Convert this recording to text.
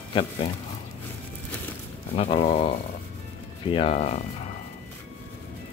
Paket ya, karena kalau via.